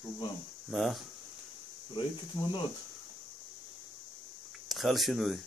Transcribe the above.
רובם. מה? ראיתי תמונות. חל שינוי.